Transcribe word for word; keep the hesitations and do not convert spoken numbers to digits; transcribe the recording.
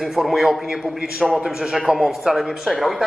Dezinformuje opinię publiczną o tym, że rzekomo on wcale nie przegrał. I tak.